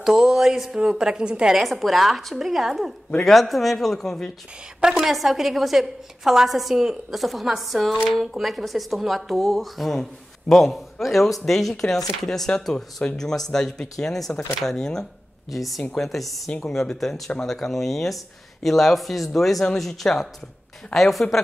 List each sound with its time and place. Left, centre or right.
0.0 s a sound: centre
1.5 s a woman's voice: centre
4.8 s a woman's voice: centre; by 13.2 s left
13.2 s speech: centre
15.5 s a woman's voice: centre